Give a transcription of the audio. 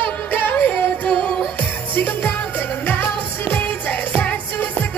해도 지금 당장은 나 없이 매일 잘 살 수 있을.